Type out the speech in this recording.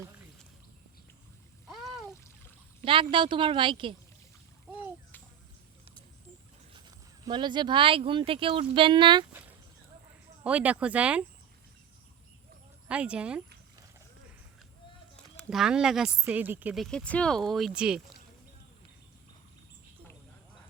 ডাক দাও তোমার ভাইকে, বলো যে ভাই ঘুম থেকে উঠবেন না। ওই দেখো জায়ান, I Zayan ধান লাগাচ্ছে এদিকে, দেখেছো? ওই যে।